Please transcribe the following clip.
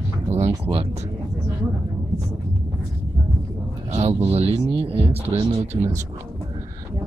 Алан Коат. Алба Лалини е строена от ЮНЕСКО.